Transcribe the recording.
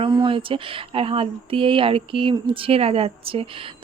হয়েছে আর হাত দিয়েই আর কি ছেঁড়া যাচ্ছে।